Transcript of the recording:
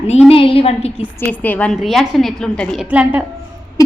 నేనే వెళ్ళి వానికి కిస్ చేస్తే వాని రియాక్షన్ ఎట్లుంటుంది, ఎట్లా అంటే.